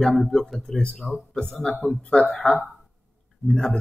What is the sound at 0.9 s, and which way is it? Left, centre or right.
Speech, centre.